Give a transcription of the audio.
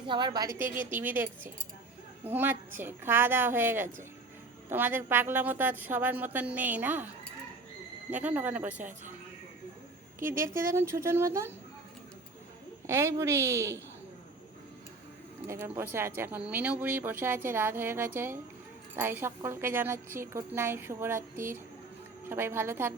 সবার বাড়িতে গিয়ে টিভি দেখছে, ঘুমাচ্ছে, খাওয়া দাওয়া হয়ে গেছে। তোমাদের পাগলা মতো আর সবার মতন নেই না। দেখুন ওখানে বসে আছে, কি দেখছে দেখুন ছুচোর মতন। এই বুড়ি দেখুন বসে আছে এখন, মিনু বুড়ি বসে আছে। রাত হয়ে গেছে, তাই সকলকে জানাচ্ছি গুড নাইট, শুভরাত্রির। সবাই ভালো থাকবে।